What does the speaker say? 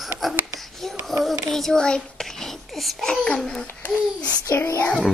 You hold these while I put this back on the stereo.